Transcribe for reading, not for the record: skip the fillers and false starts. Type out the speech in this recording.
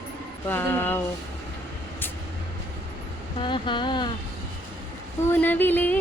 Wow, ಆಹಾ, ಓ ನವಿಲೇ.